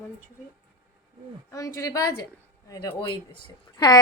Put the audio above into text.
চুড়ি, এমন চুড়ি পাওয়া যায়? এটা ওই দেশে। হ্যাঁ।